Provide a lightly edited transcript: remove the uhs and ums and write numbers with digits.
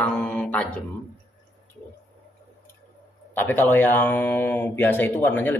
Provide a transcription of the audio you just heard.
Tajam. Tapi kalau yang biasa itu warnanya